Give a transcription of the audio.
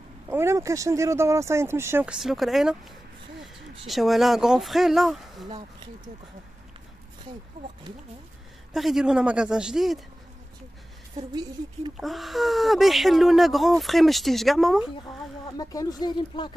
ولا ما كانش نديرو دوره صاي نتمشاو نكسلو كرعينا. شوالا Grand Frais؟ لا. لا، près de Grand Frais وقيلا. باغي يديروا هنا magasin جديد. Fruits et légumes. آه، بيحلونا Grand Frais، ما شتيهش كاع ماما. ما كانوش دايرين plaque.